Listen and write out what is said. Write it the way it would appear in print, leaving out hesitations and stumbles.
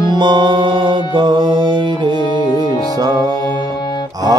मा गा रे सा।